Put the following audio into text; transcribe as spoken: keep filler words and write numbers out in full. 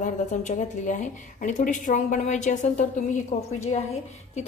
अर्धा चमचा घातलेली आहे. आणि थोडी स्ट्रॉंग बनवायची असेल तर तुम्ही ही कॉफी जी आहे ती.